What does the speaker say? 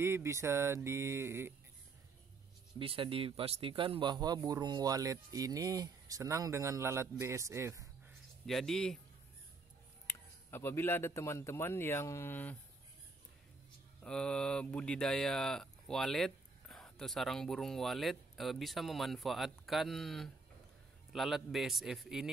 Bisa dipastikan bahwa burung walet ini senang dengan lalat BSF. Jadi apabila ada teman-teman yang budidaya walet atau sarang burung walet, bisa memanfaatkan lalat BSF ini.